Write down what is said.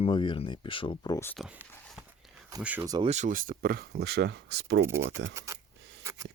Неймовірний пішов просто. Ну що, залишилось тепер лише спробувати.